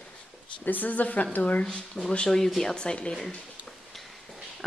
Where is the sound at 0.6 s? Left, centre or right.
Left.